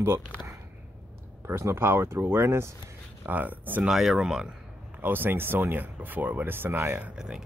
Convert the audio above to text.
Book, Personal Power Through Awareness, Sanaya Rahman. I was saying Sonia before, but it's Sanaya, I think.